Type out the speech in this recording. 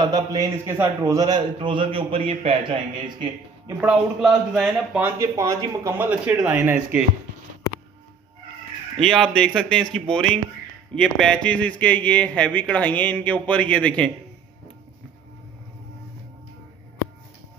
सादा प्लेन इसके साथ ट्राउजर है, ट्राउजर के ऊपर ये पैच आएंगे इसके। ये बड़ा out class design है, 5 के 5 ही मुकम्मल अच्छे डिज़ाइन है इसके। ये आप देख सकते हैं इसकी बोरिंग, ये पैचेस इसके, ये हैवी कढ़ाई हैं इनके ऊपर, ये देखें।